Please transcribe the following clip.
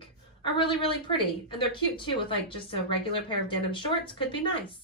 Are really, really pretty. And they're cute too with like just a regular pair of denim shorts. Could be nice.